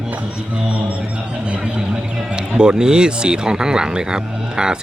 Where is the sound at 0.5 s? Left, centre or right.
Right.